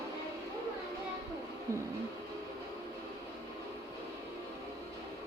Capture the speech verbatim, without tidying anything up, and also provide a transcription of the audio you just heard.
হুম।